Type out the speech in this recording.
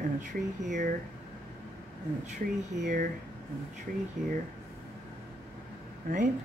And a tree here, and a tree here, and a tree here, right?